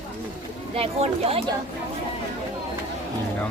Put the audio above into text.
แต่คนเยอะเยอะ นี่น้อง